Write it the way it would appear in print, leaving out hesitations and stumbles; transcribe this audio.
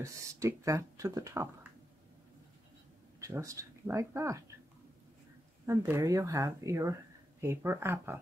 Just stick that to the top, just like that. And there you have your paper apple.